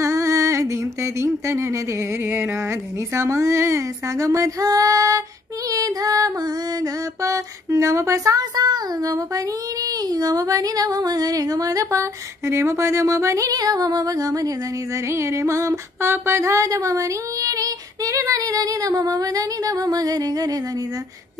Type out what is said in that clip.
दीम ते दीम तनन दे रे ना धनि सा म सा ग म ध नि ध म ग प ग म प सा सा ग म प नि नि ग म प नि ध म म ग रे ग म ध प रे म प ध म प नि नि ध म म प ग म रे ध नि ध रे रे म म प प ध ध म म नि नि नि रे ध नि ध नि ध म म प ध नि ध म म ग रे ग रे ध नि ध।